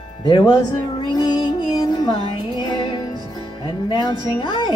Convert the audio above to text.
There was a ringing in my ears, announcing I